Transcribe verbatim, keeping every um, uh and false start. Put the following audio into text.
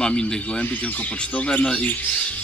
Mam innych gołębi, tylko pocztowe, no i